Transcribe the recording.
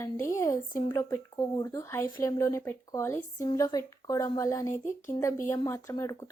అండి, సిమ్లో పెట్టుకోకూడదు, హై ఫ్లేమ్లోనే పెట్టుకోవాలి. సిమ్లో పెట్టుకోవడం వల్ల అనేది కింద బియ్యం మాత్రమే ఉడుకుతుంది.